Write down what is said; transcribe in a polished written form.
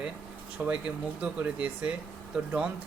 সবাইকে মুগ্ধ করে দিয়েছে। তো ডন।